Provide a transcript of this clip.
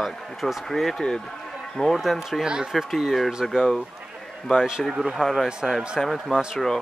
Which was created more than 350 years ago by Shri Guru Har Rai Sahib, 7th master of